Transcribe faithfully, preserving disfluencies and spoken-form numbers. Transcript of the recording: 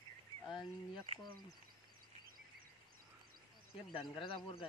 आणि एक एक धनगराचा पोरगा.